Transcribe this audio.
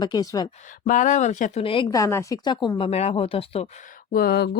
त्र्यंबकेश्वर. 12 वर्षातून एकदा नाशिकचा कुंभमेळा होत असतो.